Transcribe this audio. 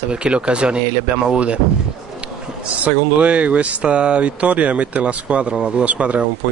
Perché le occasioni le abbiamo avute. Secondo te questa vittoria mette la squadra, la tua squadra un po'